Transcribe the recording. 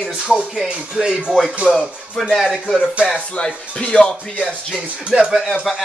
Is cocaine, Playboy Club, fanatic of the fast life, PRPS jeans, never ever.